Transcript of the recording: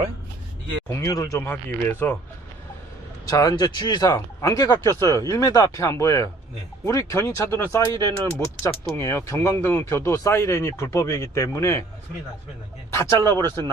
이게 공유를 좀 하기 위해서. 자, 이제 주의사항. 안개가 꼈어요. 1m 앞에 안 보여요. 네. 우리 견인차들은 사이렌을 못 작동해요. 경광등은 켜도 사이렌이 불법이기 때문에 아, 소리 나게. 다 잘라버렸어요.